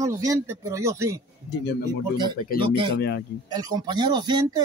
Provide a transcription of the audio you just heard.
No lo siente, pero yo sí. Me mordió uno pequeño a mí también aquí. El compañero siente.